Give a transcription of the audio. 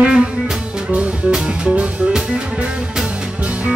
(no speech)